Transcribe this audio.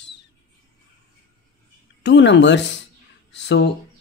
Two numbers, so